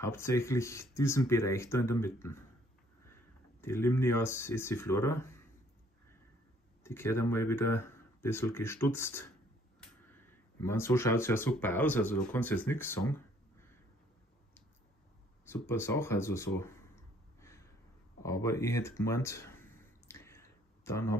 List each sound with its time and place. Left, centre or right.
0.0 s speech: centre
3.6 s speech: centre
6.8 s speech: centre
15.4 s a sound: centre